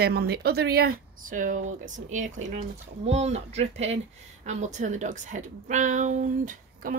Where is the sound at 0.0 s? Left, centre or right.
Right.